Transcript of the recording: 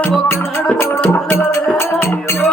ఒక్కనాడు.